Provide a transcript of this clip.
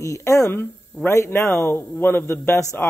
OEM, right now, one of the best